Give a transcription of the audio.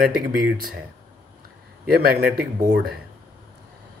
Magnetic beads हैं, ये magnetic board है।